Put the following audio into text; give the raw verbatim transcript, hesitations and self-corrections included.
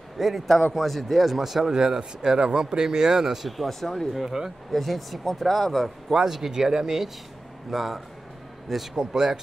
Ele estava com as ideias, Marcelo já era, era van premiando a situação ali. Uhum. E a gente se encontrava quase que diariamente na, nesse complexo.